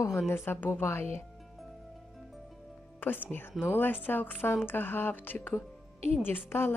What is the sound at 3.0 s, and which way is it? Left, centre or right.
A woman's voice, left.